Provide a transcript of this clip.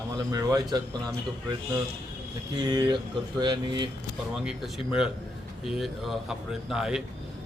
आम्हाला मिळवायच्यात, पण आम्ही तो प्रयत्न नक्की करतोय आणि परवानगी कशी मिळेल हे हा प्रयत्न आहे.